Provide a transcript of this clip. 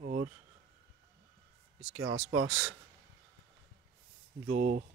और इसके आसपास जो।